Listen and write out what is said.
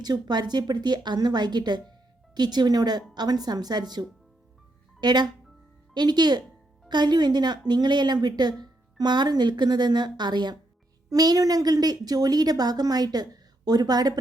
കിച്ചു പരിചയപ്പെടുത്തിയ അന്ന് വൈകിട്ട് കിച്ചുവിനോട് അവൻ സംസാരിച്ചു. എടാ, എനിക്ക് കല്ലു എന്തിനാ നിങ്ങളെയെല്ലാം വിട്ട് മാറി നിൽക്കുന്നതെന്ന് അറിയാം. മേനോൻ അങ്കിളിന്റെ ജോലിയുടെ ഭാഗമായിട്ട് ഒരുപാട്.